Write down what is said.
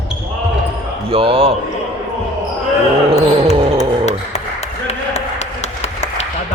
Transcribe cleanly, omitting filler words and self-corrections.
이야. 오.